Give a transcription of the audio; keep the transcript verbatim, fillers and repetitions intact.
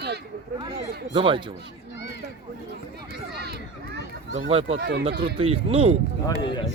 Давай, Тёма. Давай, Платон, накрути їх. Ну! Ай-яй-яй.